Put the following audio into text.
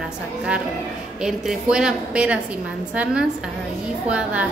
Sacarlo. Entre fueran peras y manzanas, allí fue a dar.